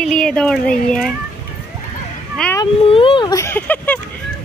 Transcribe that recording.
लिए दौड़ रही है। अम्मू।